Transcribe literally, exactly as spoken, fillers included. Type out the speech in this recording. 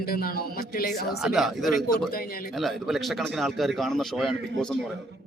എന്നാണോ മറ്റുള്ള അല്ല, ഇത് കൊടുത്തു കഴിഞ്ഞാൽ? അല്ല, ഇതിപ്പോ ലക്ഷക്കണക്കിന് ആൾക്കാർ കാണുന്ന ഷോയാണ് ബിഗ് ബോസ് എന്ന് പറയുന്നത്.